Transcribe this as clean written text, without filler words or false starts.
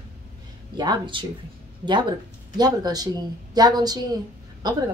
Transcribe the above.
Y'all be tripping. Y'all better go Shein. Y'all going to Shein? I'm gonna go.